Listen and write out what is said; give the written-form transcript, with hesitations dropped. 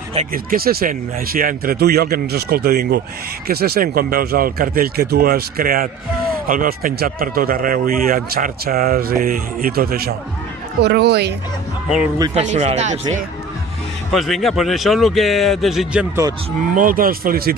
Què se sent, així entre tu i jo, que no ens escolta ningú? Què se sent quan veus el cartell que tu has creat, el veus penjat per tot arreu i en xarxes i tot això? Orgull. Molt orgull personal, eh, que sí? Doncs pues vinga, pues això és el que desitgem tots. Moltes felicitats.